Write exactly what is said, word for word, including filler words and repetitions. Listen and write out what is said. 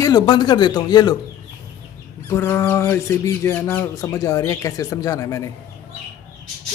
ये लो, बंद कर देता हूँ, ये लो। बड़ा इसे भी जो है ना समझ आ रही है कैसे समझाना है मैंने।